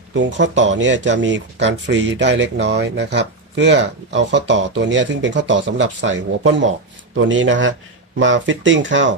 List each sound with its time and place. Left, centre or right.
0.1 s speech: right